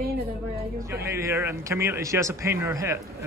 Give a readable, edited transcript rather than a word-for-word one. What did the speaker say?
Young lady here, and Camille, she has a pain in her head.